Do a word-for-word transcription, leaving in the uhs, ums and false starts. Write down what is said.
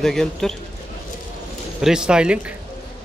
Келиптир. Рестайлинг.